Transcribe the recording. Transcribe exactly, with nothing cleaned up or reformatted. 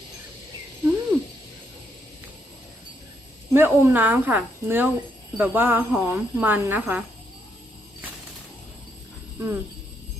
อืม ไม่อมน้ำค่ะ เนื้อแบบว่าหอมมันนะคะ อืม